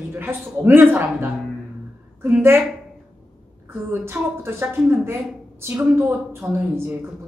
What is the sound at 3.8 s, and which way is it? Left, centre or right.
A woman's voice, right.